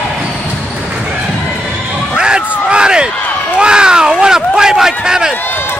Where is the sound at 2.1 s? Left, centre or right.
Centre.